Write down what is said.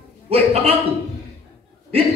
We, Kamangu.